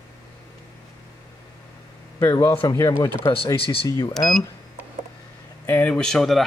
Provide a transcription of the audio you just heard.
Very well, from here I'm going to press ACCUM, and it will show that I